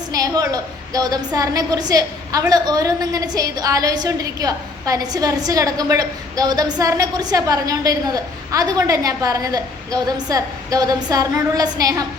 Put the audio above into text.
സ്നേഹമുള്ളൂ. ഗൗതം സാറിനെ കുറിച്ച് അവൾ ഓരോന്നിങ്ങനെ ചെയ്തു ആലോചിച്ചുകൊണ്ടിരിക്കുക. പനിച്ച് വിറച്ച് കിടക്കുമ്പോഴും ഗൗതം സാറിനെ കുറിച്ചാണ് പറഞ്ഞുകൊണ്ടിരുന്നത്. അതുകൊണ്ടാണ് ഞാൻ പറഞ്ഞത് ഗൗതം സാർ, ഗൗതം സാറിനോടുള്ള സ്നേഹം.